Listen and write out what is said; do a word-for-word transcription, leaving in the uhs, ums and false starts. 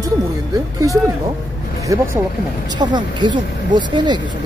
뭔지도 모르겠는데? 케이 세븐인가? 대박 살랐구만. 차 그냥 계속 뭐 새네 계속.